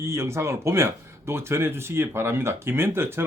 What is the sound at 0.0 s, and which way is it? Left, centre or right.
Speech, right.